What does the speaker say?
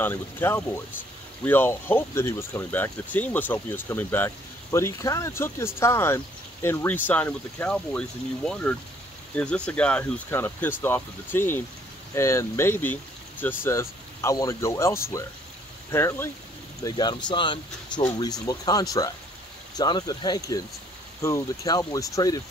With the Cowboys. We all hoped that he was coming back. The team was hoping he was coming back, but he kind of took his time in re-signing with the Cowboys, and you wondered, is this a guy who's kind of pissed off at the team and maybe just says, I want to go elsewhere? Apparently, they got him signed to a reasonable contract. Johnathan Hankins, who the Cowboys traded